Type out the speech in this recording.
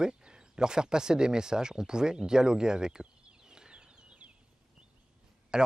Leur faire passer des messages, on pouvait dialoguer avec eux. Alors,